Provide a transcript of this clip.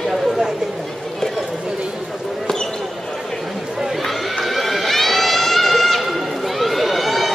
憧れてんだ。